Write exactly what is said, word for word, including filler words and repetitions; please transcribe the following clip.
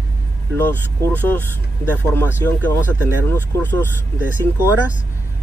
Los cursos de formación que vamos a tener, unos cursos de cinco horas.